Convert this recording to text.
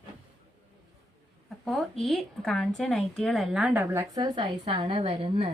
അപ്പോൾ ഈ കാണിച്ച നൈറ്റികളെല്ലാം XXL സൈസാണ് വരുന്നത്.